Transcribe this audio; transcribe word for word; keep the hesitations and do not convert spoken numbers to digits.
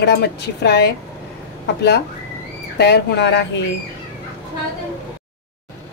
बांगडा मच्छी फ्राय आपला तयार होणार आहे.